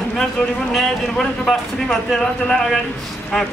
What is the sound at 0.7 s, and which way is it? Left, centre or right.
A man's voice, centre.